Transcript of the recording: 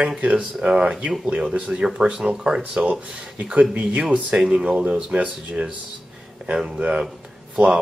Is you, Leo. This is your personal card, so it could be you sending all those messages and flowers.